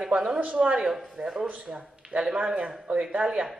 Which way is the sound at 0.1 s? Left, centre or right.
Right.